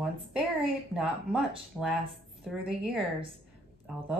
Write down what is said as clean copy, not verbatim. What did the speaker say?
Once buried, not much lasts through the years, although